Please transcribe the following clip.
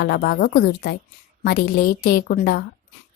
బాగా కుదురుతాయి. మరి లేట్ చేయకుండా.